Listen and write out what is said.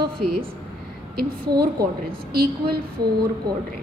Surface in four quadrants, equal four quadrants.